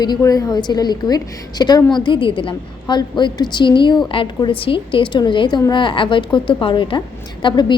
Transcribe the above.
তৈরি করে হয়েছিল লিকুইড, সেটার মধ্যেই দিয়ে দিলাম। অল্প একটু চিনিও অ্যাড করেছি টেস্ট অনুযায়ী, তোমরা অ্যাভয়েড করতে পারো এটা। তারপরে।